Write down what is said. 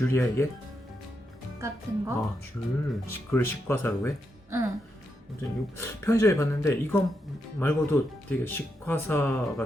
귤이야 이게? 같은 거? 아, 귤. 그걸 식과사로 해? 응. 아무튼 이거 편의점에 봤는데 이거 말고도 되게 식화사.